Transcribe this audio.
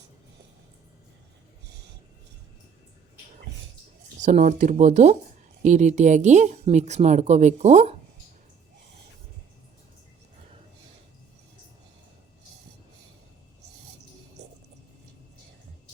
So ನೋಡ್ತಿರ್ಬೋದು, ಈ ರೀತಿಯಾಗಿ ಮಿಕ್ಸ್ ಮಾಡ್ಕೋಬೇಕು.